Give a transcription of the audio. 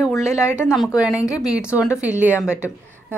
ഉള്ളിലായിട്ട് നമുക്ക് വേണമെങ്കിൽ ബീഡ്സ് കൊണ്ട് ഫില്ല് ചെയ്യാൻ പറ്റും.